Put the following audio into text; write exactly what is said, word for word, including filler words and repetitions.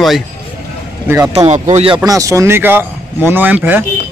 भाई दिखाता हूँ आपको, ये अपना सोनी का मोनो एम्प है।